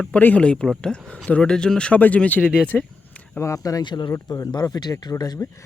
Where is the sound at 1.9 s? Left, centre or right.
Left.